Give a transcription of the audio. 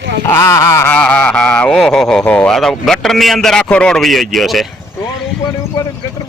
હા, ઓહો હો હો, આ તો ગટરની અંદર આખો રોડ વયો ગયો છે. રોડ ઉપર ઉપર ગટર.